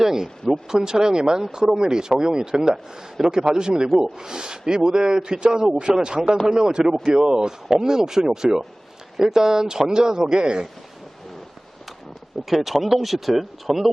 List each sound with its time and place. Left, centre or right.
0.0 s speech: centre
12.5 s speech: centre